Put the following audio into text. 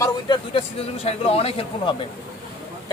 Winter দুইটা সিজনের জন্য শাড়িগুলো অনেক হেল্পফুল হবে।